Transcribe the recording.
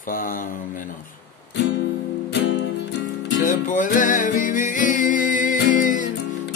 Fa menor. Se puede vivir.